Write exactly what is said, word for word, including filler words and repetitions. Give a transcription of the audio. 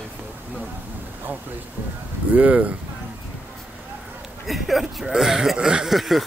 No, I don't play sports. Yeah. I try.